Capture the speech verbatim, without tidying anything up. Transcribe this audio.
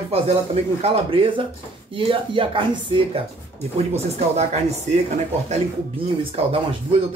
Fazer ela também com calabresa e a, e a carne seca. Depois de você escaldar a carne seca, né? Cortar ela em cubinho, escaldar umas duas ou três.